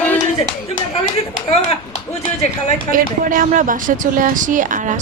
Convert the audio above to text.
এরপরে আমরা বাসায় চলে আসি আর।